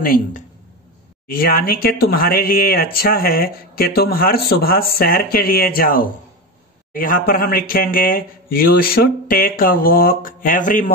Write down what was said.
यानी कि तुम्हारे लिए अच्छा है कि तुम हर सुबह सैर के लिए जाओ। यहाँ पर हम लिखेंगे you should take a walk every।